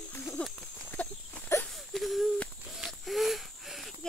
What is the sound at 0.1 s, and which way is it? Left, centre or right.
Horse, left.